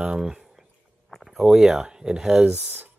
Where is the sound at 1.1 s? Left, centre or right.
Centre.